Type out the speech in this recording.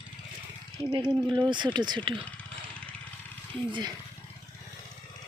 এই বেগুনগুলো ছোট ছোট, এই যে।